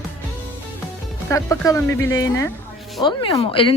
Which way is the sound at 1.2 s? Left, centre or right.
Centre.